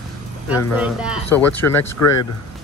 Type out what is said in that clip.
After that. So what's your next grade?